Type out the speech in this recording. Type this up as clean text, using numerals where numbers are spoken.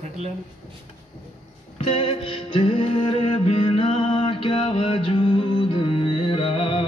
तेरे बिना क्या वजूद मेरा।